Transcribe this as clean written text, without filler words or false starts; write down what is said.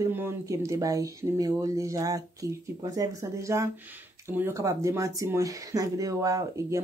Moun ke m te bay nimewo l deja, ki pran sèvis lan deja. Moun yo kapab demanti mwen nan videyo a, e gen.